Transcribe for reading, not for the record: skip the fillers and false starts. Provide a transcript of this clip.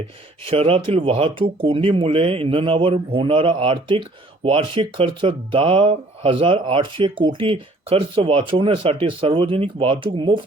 शहरातील वाहतूक कोंडीमुळे इंधनावर होणारा आर्थिक वार्षिक खर्च 10,800 कोटी खर्च वाचवण्यासाठी सार्वजनिक वाहतूक मुफ्त.